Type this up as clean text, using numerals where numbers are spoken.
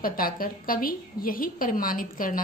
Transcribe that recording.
बताकर कवि यही प्रमाणित करना।